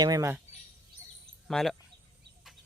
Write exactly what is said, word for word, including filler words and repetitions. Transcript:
ยังไม่มา มาแล้ว